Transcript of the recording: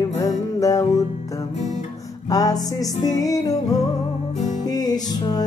भन्दा उत्तम आशिष दिनुभयो ईश्वर।